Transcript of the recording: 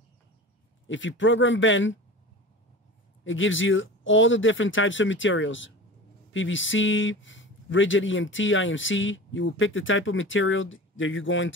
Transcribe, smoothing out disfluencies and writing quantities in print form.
If you program bend, it gives you all the different types of materials. PVC, rigid EMT, IMC. You will pick the type of material that you're going to.